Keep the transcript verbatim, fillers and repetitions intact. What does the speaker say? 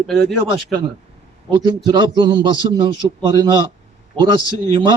Belediye Başkanı o gün Trabzon'un basın mensuplarına orası imar.